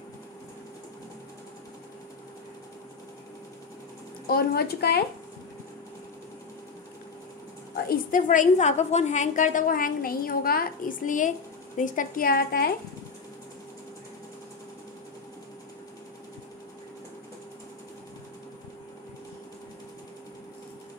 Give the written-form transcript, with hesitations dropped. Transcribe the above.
On हो चुका है। और इससे फ्रेंड्स आपका फ़ोन हैंग करता है वो हैंग नहीं होगा, इसलिए रिस्टार्ट किया जाता है।